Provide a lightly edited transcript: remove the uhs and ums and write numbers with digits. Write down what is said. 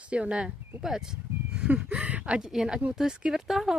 Jo, ne, vůbec. Jen ať mu to hezky vrtá.